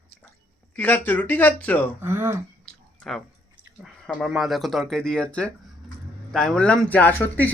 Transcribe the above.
কি খাচ্ছ? রুটি খাচ্ছ? হ্যাঁ। খাও। আমার মা দেখো তরকারি দিয়ে যাচ্ছে। তাই বললাম যা সত্যি।